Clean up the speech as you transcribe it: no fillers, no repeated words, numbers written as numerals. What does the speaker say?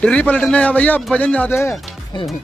टिर्री पलटने है भैया, वजन ज्यादा है।